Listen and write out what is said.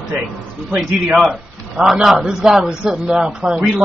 Things. We play DDR. Oh no, this guy was sitting down playing. We